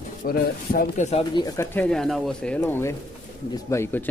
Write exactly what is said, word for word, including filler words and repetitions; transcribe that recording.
और सब के सब जी इकट्ठे जो है ना वो सेल होंगे। जिस भाई को।